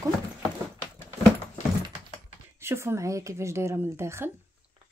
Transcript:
شوفوا معايا كيفاش دايرة من الداخل.